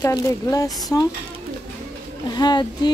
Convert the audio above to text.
تاع les glaçons هادي.